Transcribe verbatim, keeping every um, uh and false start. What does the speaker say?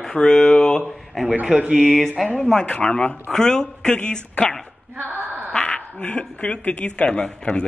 Crew and with cookies and with my karma. Crew, cookies, karma. Ah. Crew, cookies, karma. Karma's like.